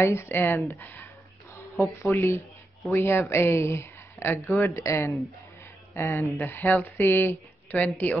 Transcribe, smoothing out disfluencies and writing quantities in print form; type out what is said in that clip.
And hopefully we have a good and healthy 20.